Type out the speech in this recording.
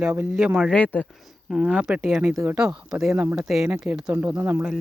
വലിയ മഴയത്ത് ആ പെട്ടിയാണിത് കേട്ടോ. അപ്പോൾ അതേ നമ്മുടെ തേനൊക്കെ എടുത്തുകൊണ്ട് വന്ന്.